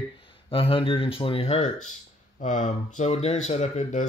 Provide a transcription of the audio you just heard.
120 hertz. So during setup, it does